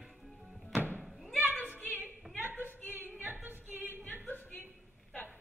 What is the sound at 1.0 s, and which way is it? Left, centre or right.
Thump, centre.